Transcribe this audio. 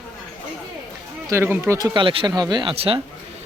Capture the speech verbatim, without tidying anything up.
তো এরকম প্রচুর কালেকশন হবে। আচ্ছা।